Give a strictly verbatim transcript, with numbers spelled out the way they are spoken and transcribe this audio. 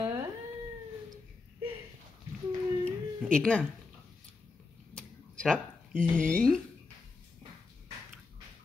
Eat na. Sarap? Eee.